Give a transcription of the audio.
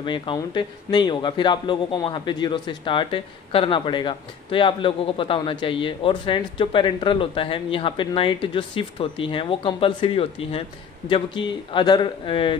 में काउंट नहीं होगा, फिर आप लोगों को वहाँ पे जीरो से स्टार्ट करना पड़ेगा। तो ये आप लोगों को पता होना चाहिए। और फ्रेंड्स जो पेरेंटरल होता है, यहाँ पे नाइट जो शिफ्ट होती हैं वो कंपलसरी होती हैं, जबकि अदर।